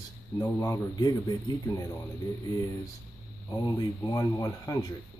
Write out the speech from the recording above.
No longer gigabit Ethernet on it. It is only 1/100.